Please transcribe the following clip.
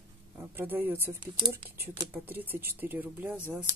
Продается в пятерке что-то по 34 рубля за